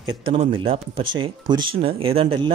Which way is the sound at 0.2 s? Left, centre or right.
Right.